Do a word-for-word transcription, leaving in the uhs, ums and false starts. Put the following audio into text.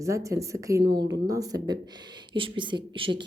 Zaten sık iğne olduğundan sebep hiçbir şekilde.